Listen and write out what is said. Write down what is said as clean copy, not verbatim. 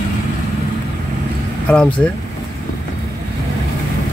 आराम से।